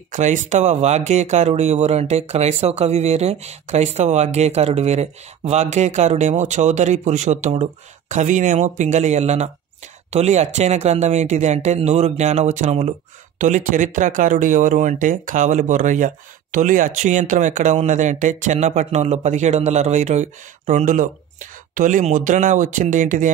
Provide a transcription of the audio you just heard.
క్రైస్తవ వాగ్గేయకారుడు ఎవరు అంటే క్రైస్తవ కవి వేరే, క్రైస్తవ వాగ్గేయకారుడు వేరే. వాగ్గేయకారుడేమో చౌదరి పురుషోత్తముడు, కవినేమో పింగళి ఎల్లన. తొలి అచ్చైన గ్రంథం ఏంటిది అంటే 100 జ్ఞానవచనములు. తొలి చరిత్రకారుడు ఎవరు అంటే కావలి బొర్రయ్య. తొలి అచ్చు యంత్రం ఎక్కడ ఉన్నది అంటే చెన్నపట్నంలో 1762లో. తొలి ముద్రణ వచ్చింది ఏంటిది?